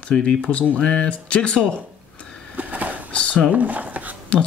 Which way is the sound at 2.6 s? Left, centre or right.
Right.